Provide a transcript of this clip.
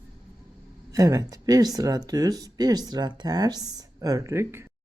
Evet, bir sıra düz, bir sıra ters ördük.